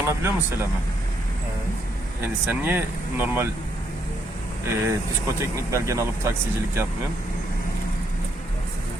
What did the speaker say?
Biliyor musun Selami? Evet. Yani sen niye normal psikoteknik belgeni alıp taksicilik yapmıyorsun? Taksicilik.